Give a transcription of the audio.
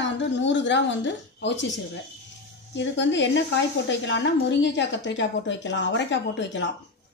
நான் வந்து 100 கிராம் வந்து அவிச்சு வச்சுருக்கேன். இதுக்கு வந்து என்ன காய் போட்டு வைக்கலாம்னா முருங்கைக்காய், கத்திரிக்காய் போட்டு வைக்கலாம், அவரைக்காய் போட்டு வைக்கலாம்.